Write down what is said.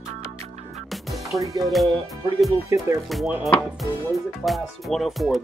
Pretty good little kit there for what is it, class 104.